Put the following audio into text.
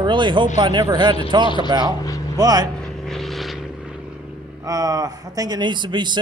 I really hope I never had to talk about, but I think it needs to be said.